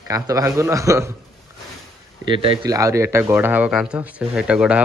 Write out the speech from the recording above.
କାନ୍ଥ ଭାଙ୍ଗୁନ। ଏଇଟା ଆକ୍ଚୁଆଲି ଆହୁରି ଏଟା ଗଢ଼ା ହବ କାନ୍ଥ, ସେ ସେଇଟା ଗଢ଼ା।